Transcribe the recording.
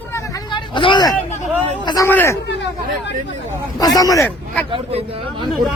बसा मध्ये, बसा मध्ये, बसा मध्ये.